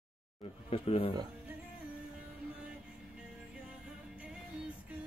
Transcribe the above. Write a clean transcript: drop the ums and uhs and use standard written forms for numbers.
Kan spille den der.